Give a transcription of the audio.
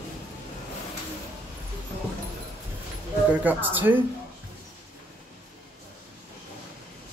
We're going to go up to 2.